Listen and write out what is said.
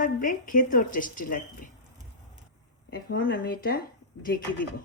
লাগবে, খেতেও টেস্টি লাগবে। এখন আমি এটা ঢেকে দিব।